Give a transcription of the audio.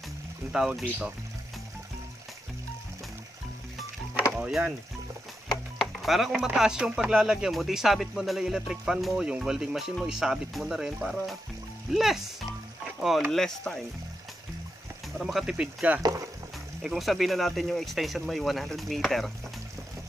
Yung tawag dito. O, yan. Para kung mataas yung paglalagyan mo, di isabit mo na lang yung electric fan mo, yung welding machine mo, isabit mo na rin para less. Oh, less time. Para makatipid ka. Eh kung sabihin na natin yung extension mo ay 100 meter.